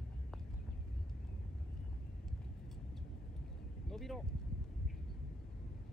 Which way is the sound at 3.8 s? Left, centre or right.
Centre.